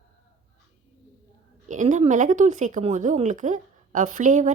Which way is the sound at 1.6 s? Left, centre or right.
Right.